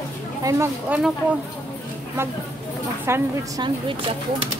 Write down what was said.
Ay, mag, ano ko, mag sandwich sandwich ako.